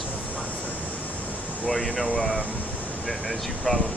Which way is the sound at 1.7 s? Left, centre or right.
Left.